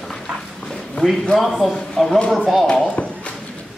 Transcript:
We drop a rubber ball.